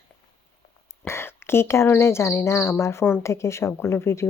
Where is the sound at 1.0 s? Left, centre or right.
Left.